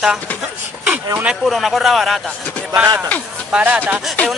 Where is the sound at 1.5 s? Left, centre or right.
Centre.